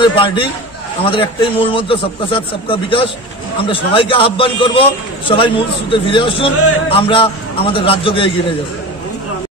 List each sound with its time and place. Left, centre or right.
0.0 s a man's voice: centre